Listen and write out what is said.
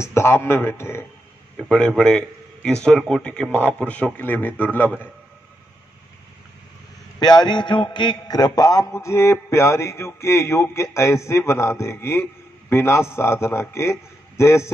इस धाम में बैठे हैं, ये बड़े बड़े ईश्वर कोटि के महापुरुषों के लिए भी दुर्लभ है। प्यारी जू की कृपा मुझे प्यारी जू के योग्य ऐसे बना देगी बिना साधना के, जैसे।